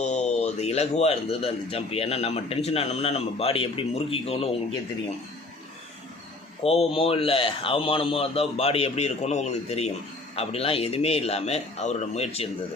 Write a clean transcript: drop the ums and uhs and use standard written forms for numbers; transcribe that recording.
அது இலகுவாக இருந்தது அந்த ஜம்ப். ஏன்னா நம்ம டென்ஷன் ஆனோம்னா நம்ம பாடி எப்படி முறுக்கிக்கணும்னு உங்களுக்கே தெரியும். கோபமோ இல்லை அவமானமோ இருந்தால் பாடி எப்படி இருக்கும்னு உங்களுக்கு தெரியும். அப்படிலாம் எதுவுமே இல்லாமல் அவரோட முயற்சி இருந்தது.